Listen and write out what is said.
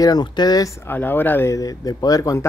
Ustedes a la hora de poder contar.